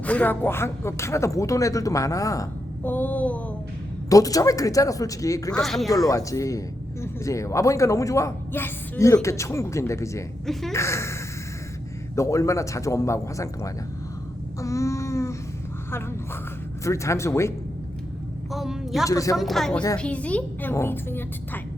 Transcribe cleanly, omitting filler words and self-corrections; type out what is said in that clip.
뭐 이래갖고 그 캐나다 못 온 애들도 많아. Oh. 너도 처음에 그랬잖아, 솔직히. 그러니까 3개월로 왔지. 그지? 와보니까 너무 좋아. Yes. Really 이렇게 good. 천국인데, 그지? 너 얼마나 자주 엄마하고 화상통화하냐? I don't know. Three times a week? 일주일에 Yeah, but 세 번 sometimes 꼬박꼬박 해? busy and we doing it two times.